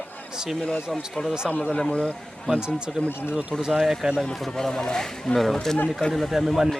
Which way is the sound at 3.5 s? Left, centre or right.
Centre.